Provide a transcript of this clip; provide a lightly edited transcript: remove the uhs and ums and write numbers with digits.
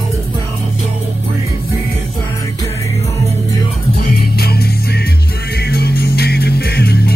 Pounds, sold bricks, I came home. Yeah, we know we sit straight up,